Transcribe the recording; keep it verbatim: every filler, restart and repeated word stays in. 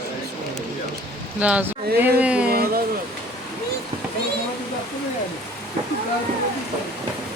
Lazım. Evet.